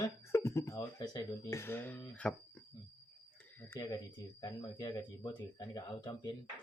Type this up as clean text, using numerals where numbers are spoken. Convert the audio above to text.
เอาไปใช้ดุลพินิจเบิ่ง ครับ บางเทื่อก็สิถืกกัน บางเทื่อก็สิบ่ถืกกัน ก็เอาจำเป็น